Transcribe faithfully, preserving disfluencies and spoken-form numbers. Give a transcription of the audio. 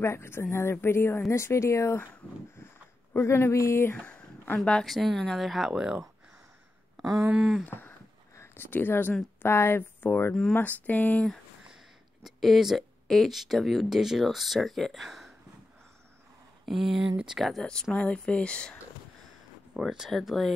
Back with another video. In this video, we're gonna be unboxing another Hot Wheel. Um, it's two thousand five Ford Mustang. It is a H W Digital Circuit, and it's got that smiley face for its headlight.